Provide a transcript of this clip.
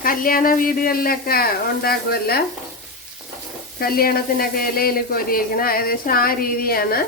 കല്യാണ വീടുകളിലൊക്കെ ഉണ്ടാക്കുമല്ലോ, കല്യാണത്തിനൊക്കെ ഇലയിൽ കോരി വയ്ക്കണ ഏകദേശം ആ രീതിയാണ്.